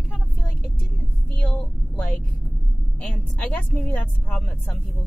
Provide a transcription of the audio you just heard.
I kind of feel like it didn't feel like, and I guess maybe that's the problem that some people